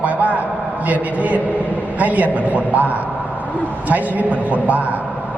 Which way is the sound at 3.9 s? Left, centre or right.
Right.